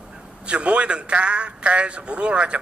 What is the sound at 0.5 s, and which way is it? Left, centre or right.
A man's voice, right.